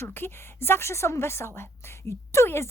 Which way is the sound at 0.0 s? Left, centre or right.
Left.